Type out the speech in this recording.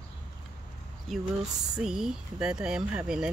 You will see that I am having a